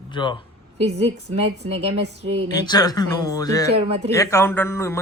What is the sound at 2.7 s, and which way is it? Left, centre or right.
Speech, centre.